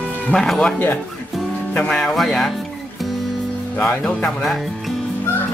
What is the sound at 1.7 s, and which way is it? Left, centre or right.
Speech, centre.